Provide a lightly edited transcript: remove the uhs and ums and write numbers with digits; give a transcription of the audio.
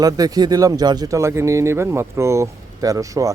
Colour দেখিয়ে দিলাম, যার যেটা লাগে নিয়ে নেবেন, মাত্র 1300।